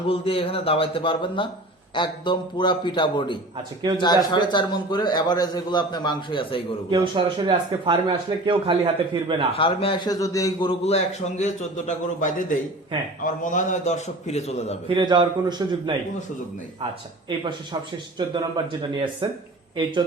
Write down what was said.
আঙ্গুল দিয়ে এখানে দাবাইতে পারবেন না, একদম পুরা পিটা বডি। আচ্ছা, কেউ যদি 4 4.5 মণ করে এভারেজ এগুলো আপনার মাংসই আছে এই গরুগুলো। কেউ সরাসরি আজকে ফার্মে আসলে কেউ খালি হাতে ফিরবে না। ফার্মে এসে যদি এই গরুগুলো একসঙ্গে 14টা গরু বাইধে দেই, হ্যাঁ, আমার মনে হয় না দর্শক ফিরে চলে যাবে, ফিরে যাওয়ার কোনো সুযোগ নাই, কোনো সুযোগ নেই। আচ্ছা, এই পাশে সবশেষ 14 নম্বর যেটা নিয়ে আসছেন, এই।